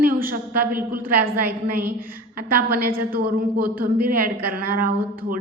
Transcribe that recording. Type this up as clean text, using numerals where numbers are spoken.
नेऊ शकता, बिलकुल त्रासदायक नाही. आता आपण याच्यात वरून कोथिंबीर ॲड करणार आहोत थोडी.